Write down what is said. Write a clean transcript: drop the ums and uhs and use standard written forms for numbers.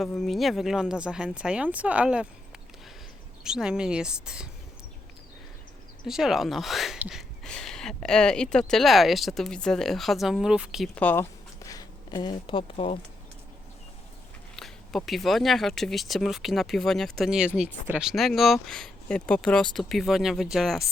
Mi nie wygląda zachęcająco, ale przynajmniej jest zielono. I to tyle. A jeszcze tu widzę, chodzą mrówki po piwoniach. Oczywiście mrówki na piwoniach to nie jest nic strasznego. Po prostu piwonia wydziela